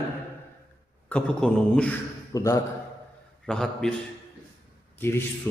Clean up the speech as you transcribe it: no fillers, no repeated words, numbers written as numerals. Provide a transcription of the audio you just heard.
Kapı konulmuş. Bu da rahat bir giriş.